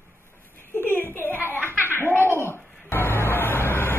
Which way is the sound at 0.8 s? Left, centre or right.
Left.